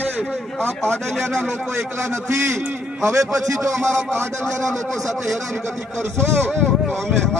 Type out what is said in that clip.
આ પાડલિયાના લોકો એકલા નથી. હવે પછી જો અમારા પાડલિયાના લોકો સાથે હેરાનગતિ કરશો તો અમે.